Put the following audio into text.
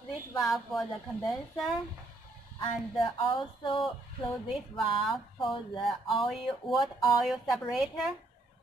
This valve for the condenser, and also close this valve for the oil, water oil separator.